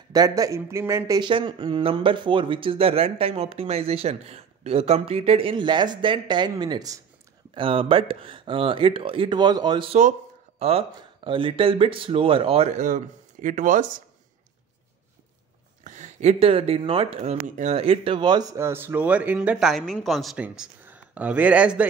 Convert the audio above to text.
That the implementation number 4, which is the runtime optimization, completed in less than 10 minutes. But it was also a little bit slower, or it was slower in the timing constraints. Whereas the